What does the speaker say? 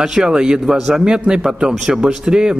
Сначала едва заметный, потом все быстрее.